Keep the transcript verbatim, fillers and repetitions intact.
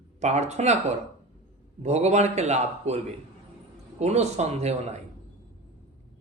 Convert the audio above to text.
প্রার্থনা করো, ভগবানকে লাভ করবে, কোনো সন্দেহ নাই।